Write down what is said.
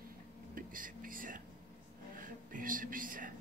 Pizza, pizza. Pizza, pizza.